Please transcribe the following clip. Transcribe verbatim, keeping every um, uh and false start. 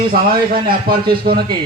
ఈ సమావేశాన్ని ఏర్పాటు చేసుకోవడానికి.